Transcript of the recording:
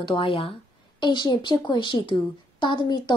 သွားရာ အိမ်ရှင်ဖြစ်ခွင့်ရှိသူ သားသမီး